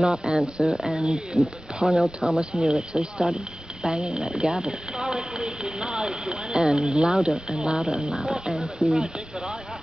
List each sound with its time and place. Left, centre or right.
0.0 s speech: centre
0.7 s speech: centre
1.0 s speech: right
7.8 s speech: centre